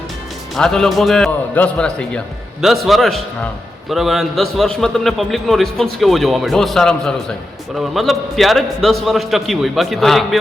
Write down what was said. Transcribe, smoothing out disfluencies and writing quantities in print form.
હા, તો લગભગ 10 વર્ષ થઈ ગયા. 10 વર્ષ? હા. બરાબર. અને 10 વર્ષમાં તમને પબ્લિકનો રિસ્પોન્સ કેવો જોવા મળ્યો? બહુ સારામાં સારું સાહેબ. બરાબર, મતલબ ત્યારે જ 10 વર્ષ ટકી હોય, બાકી તો એક બે.